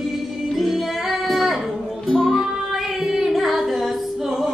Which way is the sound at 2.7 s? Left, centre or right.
Centre.